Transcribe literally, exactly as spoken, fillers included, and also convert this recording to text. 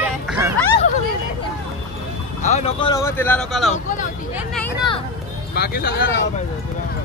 हा, नको नको, तिला नको लावू. नाही ना. बाकी सगळं लावा पाहिजे तिला.